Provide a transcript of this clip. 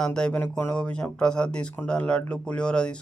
అంతా అయిపోయిన కొండ ప్రసాద్ తీసుకుంటాను, లడ్లు పులిహోర.